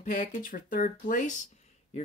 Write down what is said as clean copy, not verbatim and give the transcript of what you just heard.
Package for third place. You're